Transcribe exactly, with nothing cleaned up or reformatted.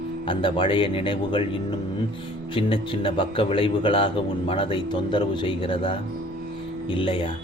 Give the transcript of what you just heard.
அந்த பழைய நினைவுகள் இன்னும் சின்ன சின்ன பக்க விளைவுகளாக உன் மனதை தொந்தரவு செய்கிறதா இல்லையா?